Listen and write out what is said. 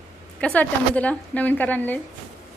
कसं वाटतं मग तुला नवीन कार आणले?